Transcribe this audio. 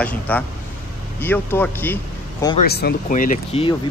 Tá? E eu tô aqui conversando com ele aqui, eu vi.